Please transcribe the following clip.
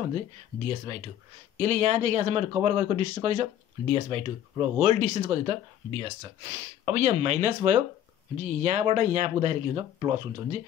भने DS by two. यसले यहाँदेखि यहाँसम्म कभर गरेको डिस्टेन्स कति छ? DS by two. Raw whole distance कति त? डिएस छ। अब यहाँ माइनस भयो भने यहाँबाट यहाँ पुग्दाखेरि के हुन्छ? प्लस हुन्छ। भने।